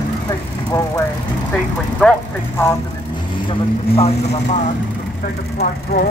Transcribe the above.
Think will safely not take part in this given the size of a man. The second flag draw.